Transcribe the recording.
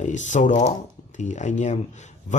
Đấy, sau đó thì anh em.